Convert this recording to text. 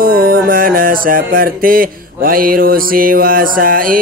Mana seperti ghairu siwa.